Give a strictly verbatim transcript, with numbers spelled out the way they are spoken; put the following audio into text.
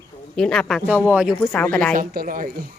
ยืนอาปากจอวออยู่ผู้สาวกระได สามตัวร้อย.